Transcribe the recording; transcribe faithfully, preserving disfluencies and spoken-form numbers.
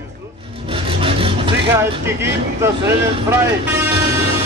Sicherheit gegeben, das Rennen frei.